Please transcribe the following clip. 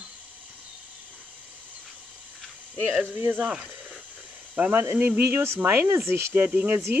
Nee, also wie gesagt, weil man in den Videos meine Sicht der Dinge sieht.